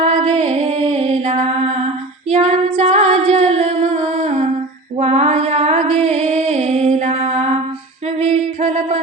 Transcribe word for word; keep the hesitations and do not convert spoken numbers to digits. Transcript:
गेला, यांचा जन्म वाया गेला. विठ्ठल.